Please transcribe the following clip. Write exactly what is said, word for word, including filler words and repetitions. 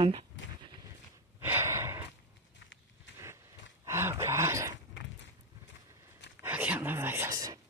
Oh God. I can't live like this.